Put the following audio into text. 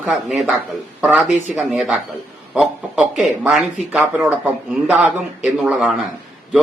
നേതാക്കൾ, പ്രാദേശിക നേതാക്കൾ ഒക്കെ മാണി സി കാപ്പനോടൊപ്പം ഉണ്ടാകും എന്നുള്ളതാണ്.